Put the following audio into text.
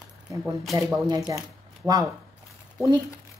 Ya ampun, dari baunya aja. Wow, unik.